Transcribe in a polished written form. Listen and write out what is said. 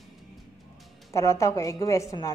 తర్వాత ఒక ఎగ్ వేస్తున్నాను.